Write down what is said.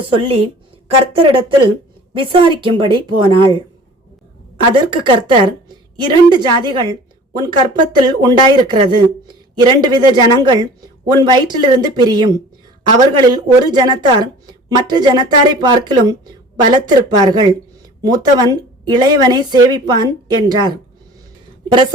சொல்லி கர்த்தரிடத்தில் விசாரிக்கும்படி போனாள். அதற்கு கர்த்தர், இரண்டு ஜாதிகள் உன் கர்ப்பத்தில் உண்டாயிருக்கிறது, இரண்டு வித ஜனங்கள் உன் வயிற்றிலிருந்து பிரியும். அவர்களில் ஒரு ஜனத்தார் மற்ற ஜனத்தாரை பார்க்கிலும் பலத்திருப்பார்கள். மூத்தவன் இளையவனை சேவிப்பான் என்றார்.